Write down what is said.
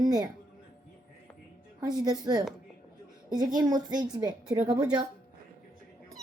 네요. 다시 됐어요. 이제 게임모스의 집에 들어가 보죠.